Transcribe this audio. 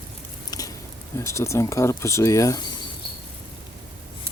Jeszcze ten karp żyje.